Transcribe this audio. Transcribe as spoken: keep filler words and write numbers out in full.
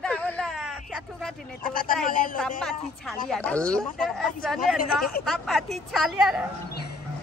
ได้ละแค่ทุกท่านที่ในตัวได้ตามมาที่ชาเลีย เนี่ยเนาะตามมาที่ชาเลีย。